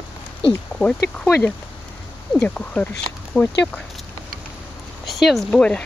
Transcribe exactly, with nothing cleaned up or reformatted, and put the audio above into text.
И котик ходит. Какой хороший котик. Все в сборе.